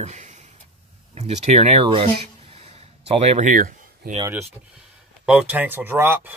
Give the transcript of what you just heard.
Just hear an air rush. That's all they ever hear. You know, just both tanks will drop.